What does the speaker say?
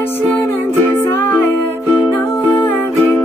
Passion and desire, no will.